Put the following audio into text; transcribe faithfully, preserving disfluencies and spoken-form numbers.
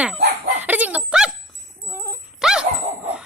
എടാ ചിങ്കു.